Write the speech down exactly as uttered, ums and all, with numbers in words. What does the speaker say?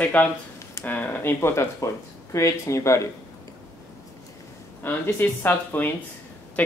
Second uh, important point, create new value. And this is third point.